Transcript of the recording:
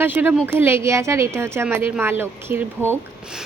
সেটা মুখে লেগে আছে। আর এটা হচ্ছে আমাদের মা লক্ষ্মীর ভোগ।